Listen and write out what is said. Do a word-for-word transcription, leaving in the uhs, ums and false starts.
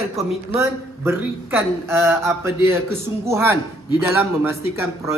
Komitmen, berikan uh, apa dia kesungguhan di dalam memastikan.